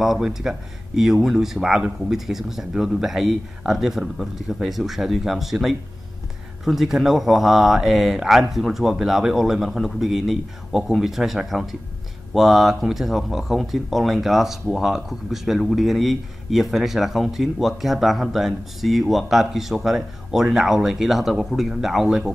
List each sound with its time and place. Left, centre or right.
0.0 s speech: centre